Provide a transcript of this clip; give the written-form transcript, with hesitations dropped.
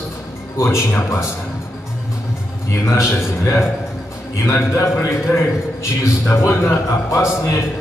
Очень опасно. И наша Земля иногда пролетает через довольно опасные.